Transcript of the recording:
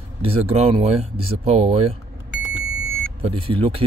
This is a ground wire, this is a power wire. But if you look here.